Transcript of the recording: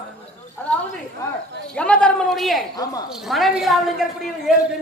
அதாவது யமதர்மனுடைய மனைவிகளாக இருக்கக்கூடிய 7 பெண்.